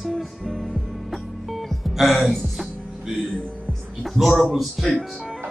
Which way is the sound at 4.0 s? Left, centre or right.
Centre.